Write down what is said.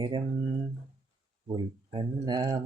ഉൽപ്പന്ന.